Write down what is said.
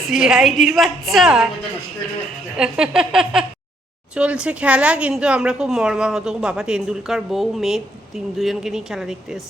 সিআইডির বাচ্চা। চলছে খেলা, কিন্তু আমরা খুব মর্মাহত। বাবা তেন্ডুলকর বউ মেয়ে তিন দুজনকে নিয়ে খেলা দেখতে এসেছে।